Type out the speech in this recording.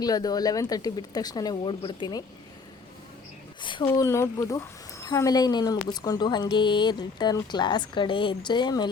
ಅದು 11:30 ಬಿಟ್ಟ ತಕ್ಷಣವೇ ಓಡ್ಬಿಡ್ತೀನಿ. ಸೊ ನೋಡ್ಬೋದು. ಆಮೇಲೆ ಇನ್ನೇನು ಮುಗಿಸ್ಕೊಂಡು ಹಾಗೇ ರಿಟರ್ನ್ ಕ್ಲಾಸ್ ಕಡೆ ಹೆಜ್ಜೆ ಮೇಲೆ.